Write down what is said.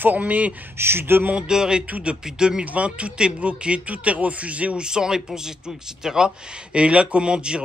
Formé, je suis demandeur et tout depuis 2020, tout est bloqué, tout est refusé ou sans réponse et tout, etc. Et là, comment dire,